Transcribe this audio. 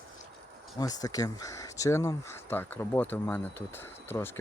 Ось таким чином. Так, роботи в мене тут трошки.